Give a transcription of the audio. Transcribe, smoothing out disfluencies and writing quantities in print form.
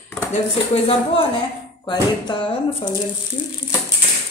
Deve ser coisa boa, né? 40 anos fazendo filtro.